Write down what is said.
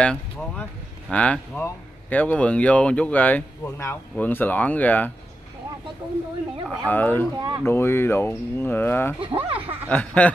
Ngon á. Hả? Ngon. Kéo cái vườn vô một chút coi. Vườn nào? Vườn xà lõn kìa. Cái cuốn đuôi mày nó quẹo. Đuôi đụng nữa.